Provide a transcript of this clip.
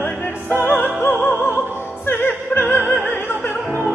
Versato, si prega per.